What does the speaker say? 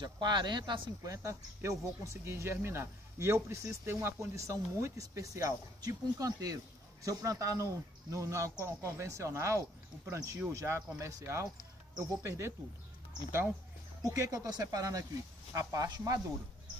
40 a 50 eu vou conseguir germinar. E eu preciso ter uma condição muito especial, tipo um canteiro. Se eu plantar no convencional, o plantio já comercial, eu vou perder tudo. Então, por que que eu estou separando aqui? A parte madura.